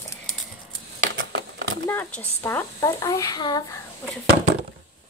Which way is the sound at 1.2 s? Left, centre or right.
Right.